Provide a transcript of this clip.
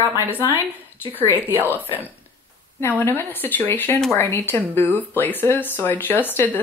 Out my design to create the elephant. Now when I'm in a situation where I need to move places, so I just did